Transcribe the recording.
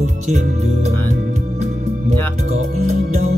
Trên đường một cõi đau.